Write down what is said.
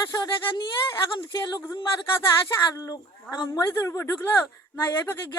500 টাকা নিয়ে এখন সে লোক তোমার কাছে আসে, আর লোক এখন মসজিদের উপর ঢুকলো না, এই পাকে।